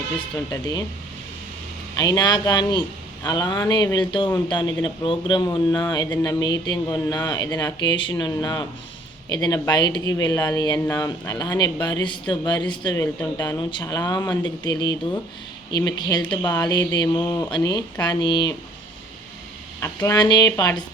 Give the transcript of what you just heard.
అనిపిస్తుంటుంది. అయినా కానీ అలానే వెళ్తూ ఉంటాను. ఏదైనా ప్రోగ్రామ్ ఉన్నా, ఏదైనా మీటింగ్ ఉన్నా, ఏదైనా అకేషన్ ఉన్నా, ఏదైనా బయటికి వెళ్ళాలి అన్నా అలానే భరిస్తూ భరిస్తూ వెళ్తుంటాను. చాలామందికి తెలియదు ఈమెకి హెల్త్ బాగాలేదేమో అని, కానీ అట్లానే.